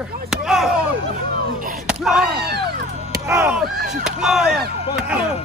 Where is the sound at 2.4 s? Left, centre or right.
Right.